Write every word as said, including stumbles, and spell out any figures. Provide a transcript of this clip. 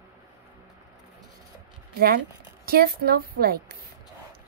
Then two snowflakes.